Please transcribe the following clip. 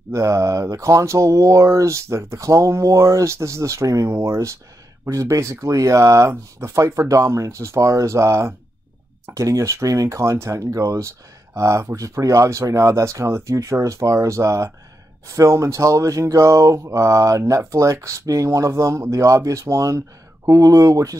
The console wars, the clone wars. This is the streaming wars, which is basically the fight for dominance as far as getting your streaming content goes, which is pretty obvious right now. That's kind of the future as far as film and television go. Netflix being one of them, the obvious one. Hulu, which is